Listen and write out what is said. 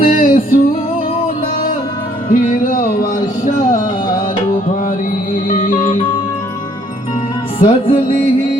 नेसून हिरवा शालू भारी सजली.